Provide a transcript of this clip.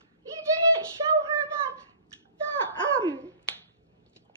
You didn't show her the.